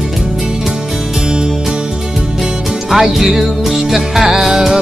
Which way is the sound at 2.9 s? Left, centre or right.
Centre.